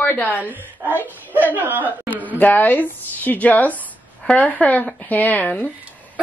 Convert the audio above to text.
Done. I cannot. Guys, she just hurt her hand.